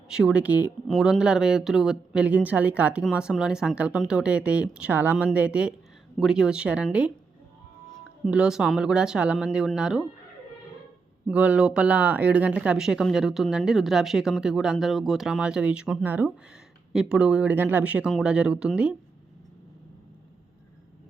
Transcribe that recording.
శివుడికి 360 ఒత్తులు వెలిగించాలి కార్తీక మాసంలోని సంకల్పంతో అయితే చాలామంది అయితే గుడికి వచ్చారండి. ఇందులో స్వాములు కూడా చాలామంది ఉన్నారు. లోపల 7 గంటలకి అభిషేకం జరుగుతుందండి. రుద్రాభిషేకంకి కూడా అందరూ గోత్రామాలు చదివించుకుంటున్నారు. ఇప్పుడు 7 గంటల అభిషేకం కూడా జరుగుతుంది.